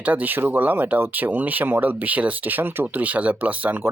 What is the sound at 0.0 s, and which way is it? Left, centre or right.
Speech, right.